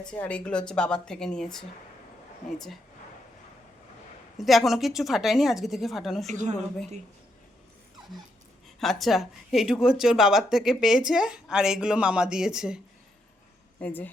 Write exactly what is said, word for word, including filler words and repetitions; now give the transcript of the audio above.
আর এগুলো হচ্ছে বাবার থেকে নিয়েছে, এই যে। কিন্তু এখনো কিচ্ছু ফাটায়নি, আজকে থেকে ফাটানো শুরু করবে। আচ্ছা, এইটুকু হচ্ছে ওর বাবার থেকে পেয়েছে, আর এগুলো মামা দিয়েছে, এই যে।